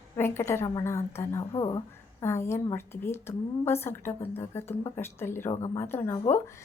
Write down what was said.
ವೆಂಕಟರಮಣ ಅಂತ ನಾವು ಏನು ಮಾಡ್ತೀವಿ, ತುಂಬ ಸಂಕಟ ಬಂದಾಗ, ತುಂಬ ಕಷ್ಟದಲ್ಲಿರುವಾಗ ಮಾತ್ರ ನಾವು.